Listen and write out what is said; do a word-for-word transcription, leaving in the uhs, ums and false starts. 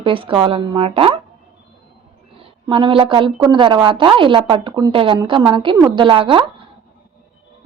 వేసుకోవాలన్నమాట. మనం ఇలా కలుపుకున్న తర్వాత ఇలా పట్టుకుంటే కనుక మనకి ముద్దలాగా.